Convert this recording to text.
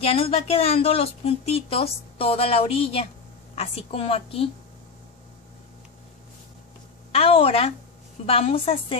Ya nos va quedando los puntitos toda la orilla, así como aquí. Ahora vamos a hacer